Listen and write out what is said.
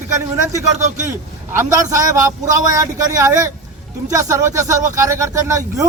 ठिकाणी विनंती करतो की आमदार साहेब, हा पुरावा या ठिकाणी आहे. तुमच्या सर्वच्या सर्व कार्यकर्त्यांना घेऊन.